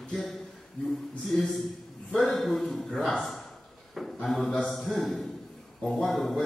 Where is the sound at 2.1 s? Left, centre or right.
Centre.